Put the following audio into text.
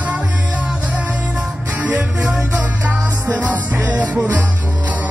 Una vida de reina y en mí no encontraste más que puro amor.